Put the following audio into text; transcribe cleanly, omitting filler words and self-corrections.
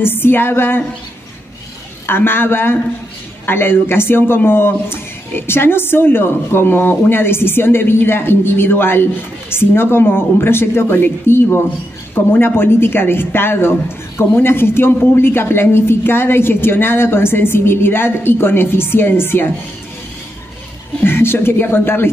Ansiaba, amaba a la educación como, ya no solo como una decisión de vida individual, sino como un proyecto colectivo, como una política de Estado, como una gestión pública planificada y gestionada con sensibilidad y con eficiencia. Yo quería contarles.